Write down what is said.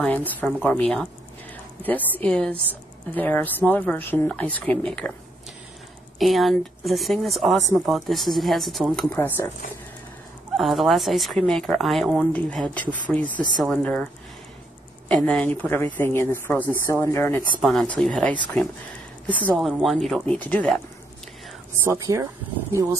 Appliance from Gourmia. This is their smaller version ice cream maker. And the thing that's awesome about this is it has its own compressor. The last ice cream maker I owned, you had to freeze the cylinder, and then you put everything in the frozen cylinder and it spun until you had ice cream. This is all in one. You don't need to do that. So up here, you will